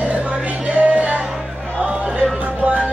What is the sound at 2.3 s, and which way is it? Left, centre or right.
Music, right.